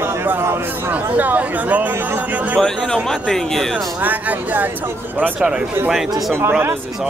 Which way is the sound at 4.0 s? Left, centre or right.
Right.